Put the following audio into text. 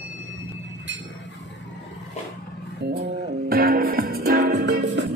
(no speech)